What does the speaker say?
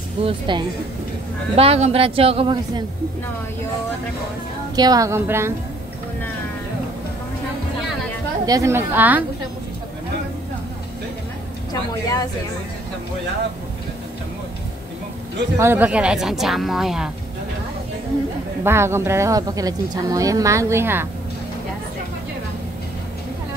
Gusten. ¿Vas a comprar choco? Porque si... No, yo otra cosa. ¿Qué vas a comprar? Una chamoyada. Ya se me... ¿Ah? Chamoyada se llama. Chamoyada porque le echan chamoy. Oye, porque le echan chamoya. Vas a comprar eso porque le echan chamoya. Es mango, hija. Ya sé.